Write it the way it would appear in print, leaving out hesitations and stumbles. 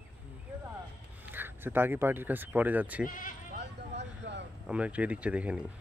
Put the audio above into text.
সে তাগি পার্টির কাছে পরে যাচ্ছি, আমরা একটু এদিকটা দেখে নিই।